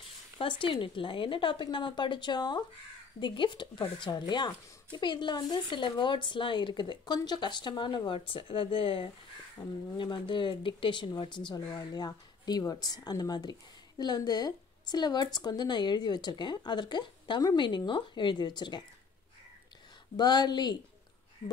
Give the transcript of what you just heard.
First யூனிட்டில் என்ன topic நம்ம படித்தோம்? தி கிஃப்ட் படித்தோம் இல்லையா? இப்போ இதில் வந்து சில வேர்ட்ஸ்லாம் இருக்குது, கொஞ்சம் கஷ்டமான வேர்ட்ஸ். அதாவது நம்ம வந்து டிக்டேஷன் வேர்ட்ஸ்னு சொல்லுவோம் இல்லையா, டி வேர்ட்ஸ், அந்த மாதிரி. இதில் வந்து சில வேர்ட்ஸ்க்கு வந்து நான் எழுதி வச்சுருக்கேன், அதற்கு தமிழ் மீனிங்கும் எழுதி வச்சுருக்கேன். பர்லி.